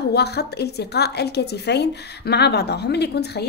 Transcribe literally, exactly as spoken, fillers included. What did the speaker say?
هو خط التقاء الكتفين مع بعضهم اللي كنت خيطت.